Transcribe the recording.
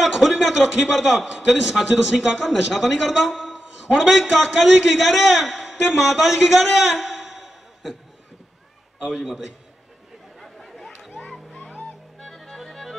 کھولی نہ ترکھی پردہ۔ کہندی سچ دسی کاکا، نشہ تاں نہیں کردا؟ ہن بھئی کاکا جی کی کہہ رہے آ تے ماتا جی کی کہہ رہے آ؟ آؤ جی ماتا جی۔